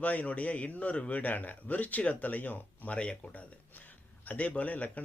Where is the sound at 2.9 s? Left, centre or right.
Left.